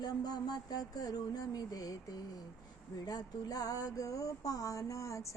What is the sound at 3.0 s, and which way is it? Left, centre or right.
Female singing, left.